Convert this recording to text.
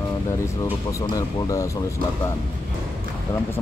Dari seluruh personel Polda Sulawesi Selatan. Dalam